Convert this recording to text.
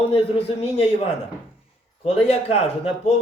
Повне зрозуміння Івана. Коли я кажу на